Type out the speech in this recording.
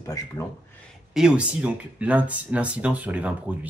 Cépages blancs, et aussi donc l'incidence sur les vins produits.